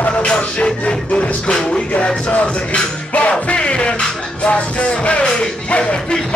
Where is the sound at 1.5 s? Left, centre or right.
Centre.